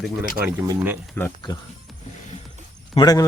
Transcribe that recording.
ഇതിങ്ങനെ കാണിക്കും, പിന്നെ നക്കുക. ഇവിടെ.